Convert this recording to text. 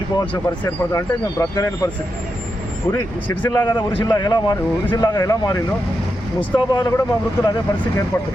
పోవాల్సిన పరిస్థితి ఏర్పడుతుంది. అంటే మేము బ్రతకలేని పరిస్థితి. సిరిసిల్లా కదా ఉరిసిల్లా ఉరిసిల్లాగా ఎలా మారిందో ముస్తాబాద్లో కూడా మా వృత్తులు అదే పరిస్థితి ఏర్పడుతుంది.